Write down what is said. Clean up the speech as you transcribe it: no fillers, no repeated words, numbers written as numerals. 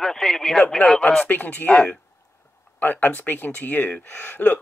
I say, No, I'm speaking to you. I'm speaking to you. Look,